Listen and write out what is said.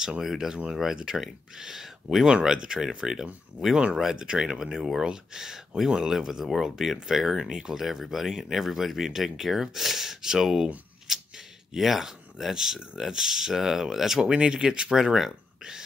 Somebody who doesn't want to ride the train. We want to ride the train of freedom. We want to ride the train of a new world. We want to live with the world being fair and equal to everybody and everybody being taken care of. So, yeah, that's what we need to get spread around.